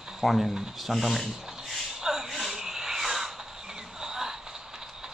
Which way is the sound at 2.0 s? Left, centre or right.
Centre.